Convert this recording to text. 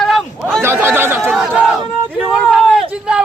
যা যা যা যা। তৃণমূল কংগ্রেস।